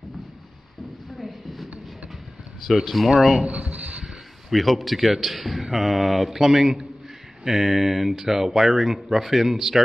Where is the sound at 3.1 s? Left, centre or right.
Centre.